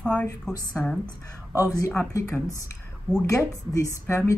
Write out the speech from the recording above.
5% of the applicants who get this permit.